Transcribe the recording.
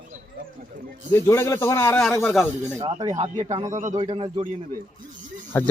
যে জোড়ে গেলে তখন আরেকবার গাল দিবে নাকি? তাড়াতাড়ি হাত দিয়ে টানো দাদা, দইটা না জড়িয়ে নেবে।